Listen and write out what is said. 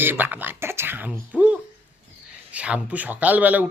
বাবাটা shampoo shampoo সকালবেলা।